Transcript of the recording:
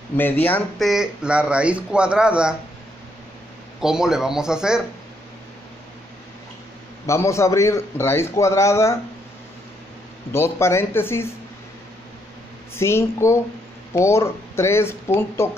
Mediante la raíz cuadrada, ¿cómo le vamos a hacer? Vamos a abrir raíz cuadrada, dos paréntesis, 5 por 3.14.